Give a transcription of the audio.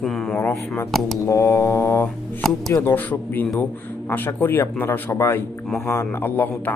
রহমতুল্লাহ। সুপ্রিয় দর্শকবৃন্দ, আশা করি আপনারা সবাই মহান আল্লাহ।